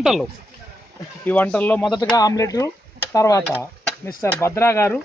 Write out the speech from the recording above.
వంటలు. ఈ వంటల్లో మొదటగా ఆమ్లెట్, తర్వాత మిస్టర్ భద్రా గారు.